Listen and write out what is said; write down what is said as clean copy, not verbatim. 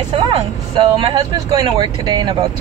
Along. So my husband's going to work today in about